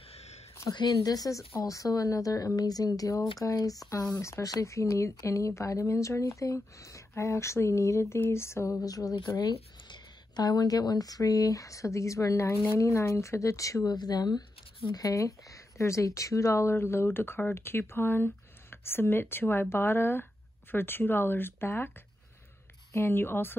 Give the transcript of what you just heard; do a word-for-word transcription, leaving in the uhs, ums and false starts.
Okay, and this is also another amazing deal, guys, um, especially if you need any vitamins or anything. I actually needed these, so it was really great. Buy one, get one free. So these were nine ninety-nine for the two of them. Okay, there's a two dollar load to card coupon. Submit to Ibotta for two dollars back. And you also